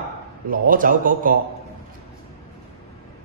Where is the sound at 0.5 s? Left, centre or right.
Right.